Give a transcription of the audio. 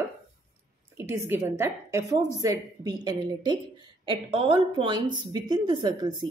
It is given that f of z be analytic at all points within the circle C.